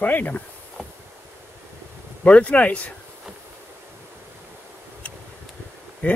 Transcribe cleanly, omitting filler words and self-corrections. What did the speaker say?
Find them. But it's nice.